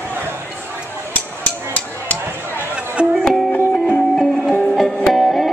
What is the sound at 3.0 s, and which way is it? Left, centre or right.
Music, centre.